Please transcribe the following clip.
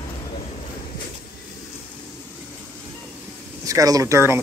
It's got a little dirt on the